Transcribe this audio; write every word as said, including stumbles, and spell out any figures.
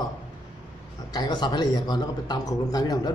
ไก่ก็สับให้ละเอียดก่อนแล้วก็ไปตำโขลกรวมกันพี่น้องแล้ว